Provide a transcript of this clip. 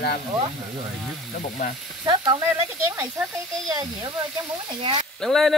Ủa? Nó bụng mà. Xớt còn đây lấy cái chén này xớt cái dĩa chén muối này ra. Đứng lên.